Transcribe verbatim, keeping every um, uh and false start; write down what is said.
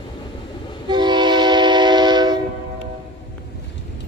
(no speech)